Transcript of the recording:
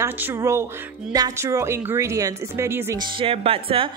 Natural ingredients. It's made using shea butter.